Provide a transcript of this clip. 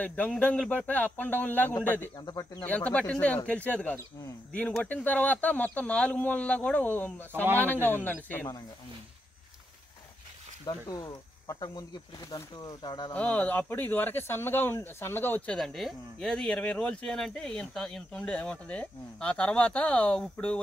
Dung డంగులు పడిపోయి up and down లాగా ఉండేది. ఎంత పట్టిందో తెలిసేది కాదు. దీన్ని కొట్టిన తర్వాత మొత్తం నాలుగు మూలలా కూడా సమానంగా ఉందండి చేను. దంటు పట్టక ముందుకి ఇప్పటికి దంటు తేడా. అప్పుడు ఇది వరకే సన్నగా వచ్చేదండి. ఏది 20 రోజులు చేయనంటే ఇంత ఉండే ఉంటది. ఆ తర్వాత ఇప్పుడు.